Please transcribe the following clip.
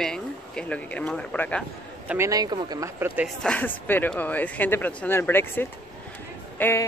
Ven, que es lo que queremos ver por acá. También hay como que más protestas, pero es gente protestando el Brexit.